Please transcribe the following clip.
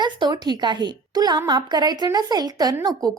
तो ठीक आहे, तुला माफ करायचं नसेल तर नको.